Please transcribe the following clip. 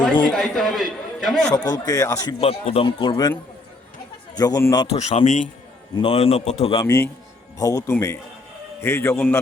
প্রভু সকলকে আশীর্বাদ প্রদান করবেন। জগন্নাথ স্বামী নয়নপথগামী ভবতুমে। হে জগন্নাথ।